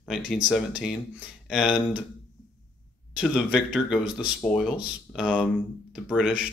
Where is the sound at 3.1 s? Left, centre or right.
Centre.